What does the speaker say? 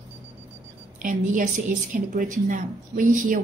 And ESC is calibrating now. We here.